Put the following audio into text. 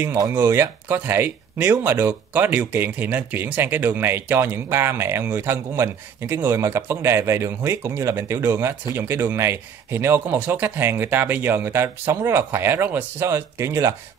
Mọi người á có thể nếu mà được có điều kiện thì nên chuyển sang cái đường này cho những ba mẹ người thân của mình, những cái người mà gặp vấn đề về đường huyết cũng như là bệnh tiểu đường á, sử dụng cái đường này thì nếu có một số khách hàng người ta bây giờ người ta sống rất là khỏe, rất là kiểu như là.